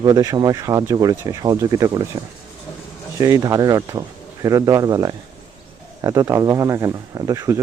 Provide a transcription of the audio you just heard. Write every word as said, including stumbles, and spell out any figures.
বিপদের সময় সাহায্য করেছে, সহযোগিতা করেছে। সেই ধারের অর্থ ফেরত দেওয়ার বেলায় এত তালবাহানা কেন? এত সুযোগ।